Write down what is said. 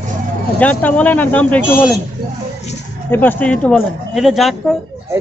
জাতটা বলেন আর দামটা একটু বলেন, এই পাশ থেকে একটু বলেন। এটা জাত?